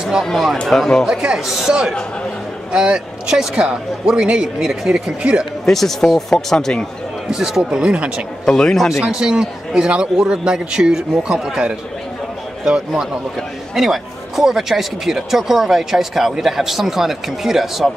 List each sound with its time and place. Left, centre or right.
0.2 s speech: centre
1.0 s speech: centre
5.7 s speech: centre
7.2 s speech: centre
8.5 s speech: centre
9.0 s speech: centre
12.6 s speech: centre